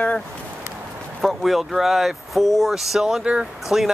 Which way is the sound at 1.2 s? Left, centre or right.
Centre.